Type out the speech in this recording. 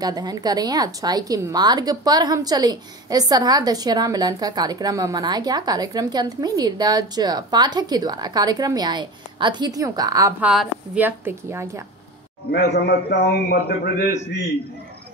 का दहन करें, अच्छाई के मार्ग पर हम चलें। इस तरह दशहरा मिलन का कार्यक्रम मनाया गया। कार्यक्रम के अंत में नीरज पाठक के द्वारा कार्यक्रम में आए अतिथियों का आभार व्यक्त किया गया। मैं समझता हूँ मध्य प्रदेश की।